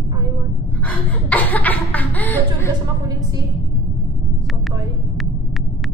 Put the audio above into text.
I want. Gue curiga sama kuning sih. Sotoy.